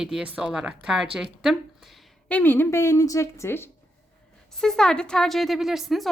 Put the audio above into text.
Hediyesi olarak tercih ettim. Eminim beğenecektir. Sizler de tercih edebilirsiniz.